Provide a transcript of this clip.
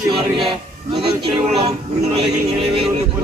வருக. உமது திருவுளம் விண்ணுலகில் நிறைவேறுவது போல.